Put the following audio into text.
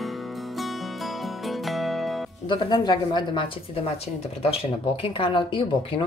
Dobar dan, drage moje domaćice i domaćini, dobrodošli na Bokin kanal i u Bokinu.